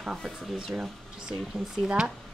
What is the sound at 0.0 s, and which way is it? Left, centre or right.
Speech, centre.